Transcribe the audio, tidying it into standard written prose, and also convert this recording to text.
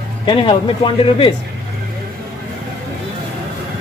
Can you help me 20 rupees?